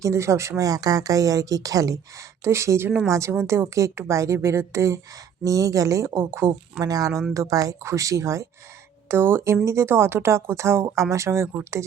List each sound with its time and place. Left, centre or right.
0.0 s speech: right
2.4 s a woman's voice: right
5.4 s speech: right
6.8 s speech: right
7.9 s speech: right
9.0 s a woman's voice: right